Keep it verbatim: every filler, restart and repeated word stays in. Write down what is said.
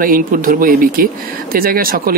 Input ধরবো AB কে। তো এই জায়গায় সকল।